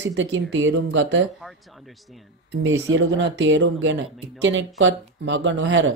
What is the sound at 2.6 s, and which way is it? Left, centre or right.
Speech, right.